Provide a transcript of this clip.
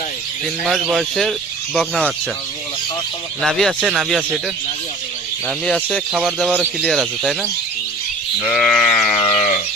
3 মাস বয়সের বকনা বাচ্চা। নাভি আছে, নাভি আছে, এটা নাভি আছে, খাবার দাবারও ক্লিয়ার আছে, তাই না?